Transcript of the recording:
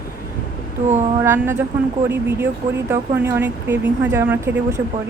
তো রান্না যখন করি, ভিডিও করি, তখনই অনেক ক্রেভিং হয় যে আমরা খেতে বসে পড়ি।